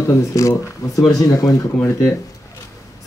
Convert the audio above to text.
ったんですけど、素晴らしい仲間に囲まれて。